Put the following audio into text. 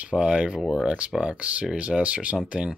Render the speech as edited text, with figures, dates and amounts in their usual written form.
5 or Xbox Series S or something.